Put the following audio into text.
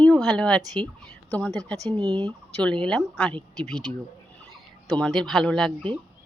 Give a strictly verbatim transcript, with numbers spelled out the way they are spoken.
আমিও ভালো আছি। তোমাদের কাছে নিয়ে চলে এলাম আরেকটি ভিডিও, তোমাদের ভালো লাগবে।